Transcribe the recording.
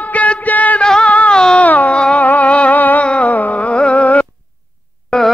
के जेड़ा।